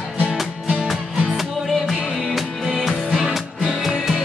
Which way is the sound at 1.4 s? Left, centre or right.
Centre.